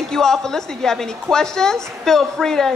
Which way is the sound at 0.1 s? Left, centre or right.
Centre.